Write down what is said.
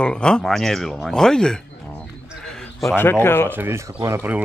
A? Manje je bilo, manje. Ajde. Pa čekaj, sad će vidiš kako je napravio.